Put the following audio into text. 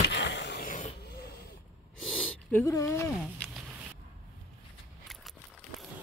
왜 그래?